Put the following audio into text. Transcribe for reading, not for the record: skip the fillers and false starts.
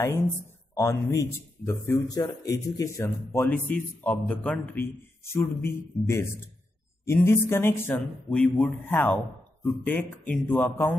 Lines on which the future education policies of the country should be based. In this connection, we would have to take into account.